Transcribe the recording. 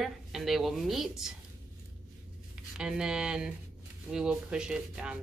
And they will meet, and then we will push it down.